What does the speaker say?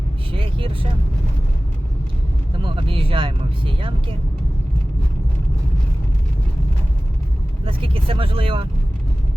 Ще гірше. Тому об'їжджаємо всі ямки, наскільки це можливо.